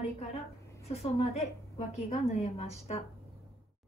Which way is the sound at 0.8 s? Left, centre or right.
Centre.